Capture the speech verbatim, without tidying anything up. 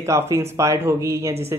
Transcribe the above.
काफ़ी इंस्पायर्ड होगी या जिसे।